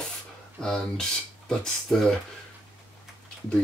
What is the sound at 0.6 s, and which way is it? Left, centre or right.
Speech, centre.